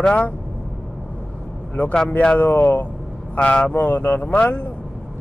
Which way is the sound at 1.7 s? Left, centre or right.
Centre.